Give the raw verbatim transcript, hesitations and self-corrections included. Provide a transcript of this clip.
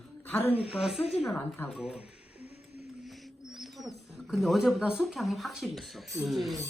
다르니까 쓰지는 않다고. 근데 어제보다 쑥향이 확실히 있어. 그지.